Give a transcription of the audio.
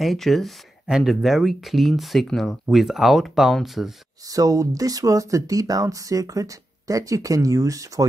edges and a very clean signal without bounces. So this was the debounce circuit that you can use for